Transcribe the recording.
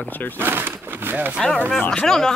Yeah, I don't remember. I don't know.